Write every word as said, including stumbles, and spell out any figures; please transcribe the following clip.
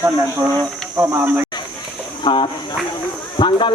ท่านนายอำเภอก็มาอำนวย อ่า ทางด้าน